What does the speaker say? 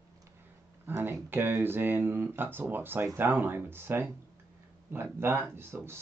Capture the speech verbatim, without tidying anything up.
And it goes in up sort of upside down, I would say, like that, just sort of.